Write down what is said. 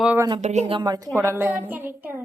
ಹೋಗೋಣ ಬರ್ರಿ, ಹಿಂಗ ಮರ್ತು ಕೊಡಲ್ಲ ಏನು.